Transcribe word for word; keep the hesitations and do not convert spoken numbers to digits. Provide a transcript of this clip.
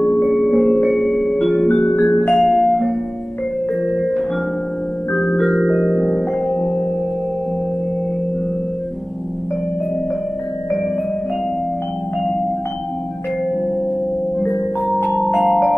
(no speech)